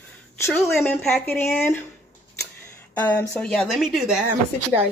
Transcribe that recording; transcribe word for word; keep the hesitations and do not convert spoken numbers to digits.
True Lemon, pack it in. Um, so yeah, let me do that. I'm gonna sit you guys.